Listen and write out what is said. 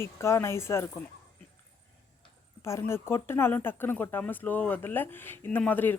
திக்காக நைஸாக இருக்கணும். பாருங்கள், கொட்டுனாலும் டக்குன்னு கொட்டாமல் ஸ்லோவாக அதில் இந்த மாதிரி.